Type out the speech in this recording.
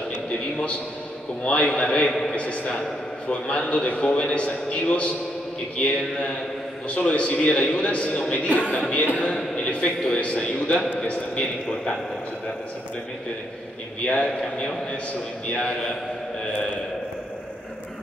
Vimos cómo hay una red que se está formando de jóvenes activos que quieren no solo recibir la ayuda, sino medir también el efecto de esa ayuda, que es también importante. No se trata simplemente de enviar camiones o enviar.